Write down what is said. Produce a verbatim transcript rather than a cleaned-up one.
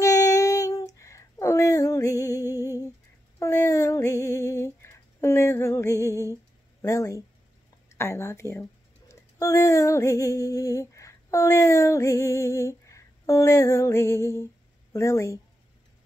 Lily, Lily, Lily, Lily, I love you. Lily, Lily, Lily, Lily.